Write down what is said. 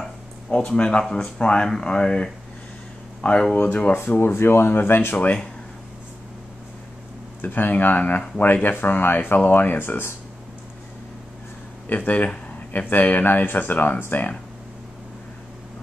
Ultimate Optimus Prime, I will do a full review on him eventually, depending on what I get from my fellow audiences. If they are not interested, I understand.